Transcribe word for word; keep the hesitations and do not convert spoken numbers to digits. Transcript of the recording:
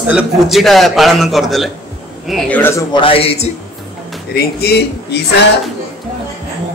ହେଲେ ଭୋଜିଟା ପାଳନ କରିଦେଲେ। ହୁଁ, ଏଗୁଡ଼ା ସବୁ ବଢ଼ା ହେଇଯାଇଛି। ରିଙ୍କି, ପିସା।